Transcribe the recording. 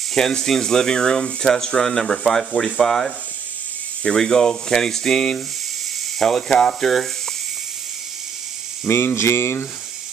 Ken Steen's living room, test run number 545. Here we go, Kenny Steen, helicopter, Mean Gene.